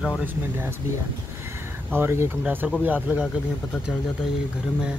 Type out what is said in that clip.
और इसमें गैस भी है। और ये कंप्रेसर को भी हाथ लगा के भी पता चल जाता है ये गर्म है।